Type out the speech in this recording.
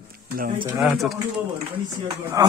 ल हुन्छ। अनुभवहरू पनि सेयर।